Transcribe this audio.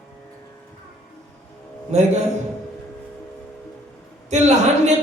नाही का? ते लहान.